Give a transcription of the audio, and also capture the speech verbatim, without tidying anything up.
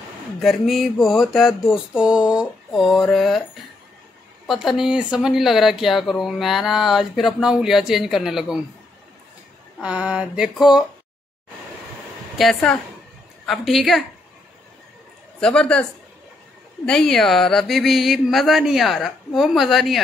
गर्मी बहुत है दोस्तों और पता नहीं, समझ नहीं लग रहा क्या करूं। मैं ना आज फिर अपना हुलिया चेंज करने लगा हूँ। देखो कैसा, अब ठीक है, ज़बरदस्त। नहीं यार, अभी भी मज़ा नहीं आ रहा, वो मज़ा नहीं आ।